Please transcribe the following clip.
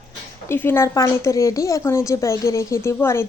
Tiffin আর পানি তো ready, এখন এই যে ব্যাগে রেখে দিব। আর।